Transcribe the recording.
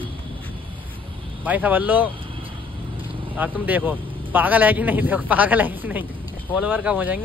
भाई संभल लो। अब तुम देखो पागल है कि नहीं, देखो पागल है कि नहीं, फॉलोअर कम हो जाएंगे।